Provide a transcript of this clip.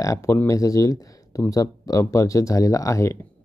ॲपकडून message येईल, तुमचा purchase झालेला आहे.